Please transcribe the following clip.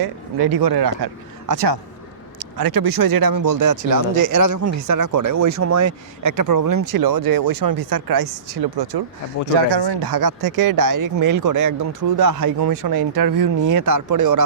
Ready করে রাখার। আচ্ছা, আরেকটা বিষয় যেটা আমি বলতে চাচ্ছিলাম যে এরা যখন ভিসাটা করে ওই সময় একটা প্রবলেম ছিল যে ওই সময় ভিসার ক্রাইসিস ছিল প্রচুর, হ্যাঁ, প্রচুর crisis। যার কারণে ঢাকার থেকে ডাইরেক্ট মেইল করে একদম through the high কমিশনে ইন্টারভিউ নিয়ে তারপরে ওরা।